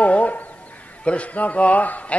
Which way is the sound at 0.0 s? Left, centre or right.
Left.